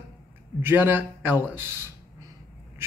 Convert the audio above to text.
Jenna Ellis.